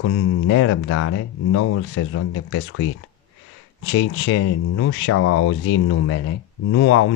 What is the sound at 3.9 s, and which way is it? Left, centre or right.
Speech, left.